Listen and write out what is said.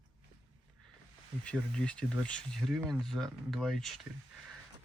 Ефір 226 гривень за 2,4.